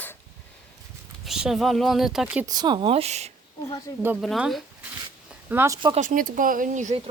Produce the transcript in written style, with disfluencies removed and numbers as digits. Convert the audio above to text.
Przewalony takie coś. Uważaj. Dobra. Masz, pokaż mnie tylko niżej.